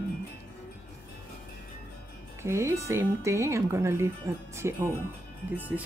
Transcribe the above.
Okay, same thing. I'm gonna leave a tail. Oh, this is